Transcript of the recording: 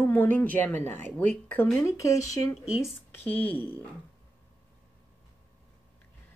Moon in Gemini, where communication is key.